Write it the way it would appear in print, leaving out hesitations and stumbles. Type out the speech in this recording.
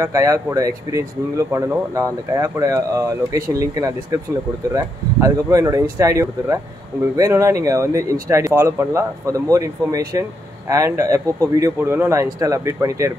கயாக்கோட experience நீங்களும் பண்ணணும். நான் அந்த கயாக்கோட லொக்கேஷன் லிங்க் நான் டிஸ்கிரிப்ஷனில் கொடுத்துட்றேன். அதுக்கப்புறம் என்னோட இன்ஸ்டா ஐடி கொடுத்துட்றேன். உங்களுக்கு வேணும்னா நீங்கள் வந்து இன்ஸ்டா ஐடி ஃபாலோ பண்ணலாம். For the more information and எப்பப்போ வீடியோ போடுவேனோ நான் இன்ஸ்டாவில் அப்டேட் பண்ணிகிட்டே இருப்பேன்.